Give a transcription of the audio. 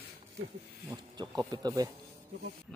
Oh, cukup itu, Be. Cukup.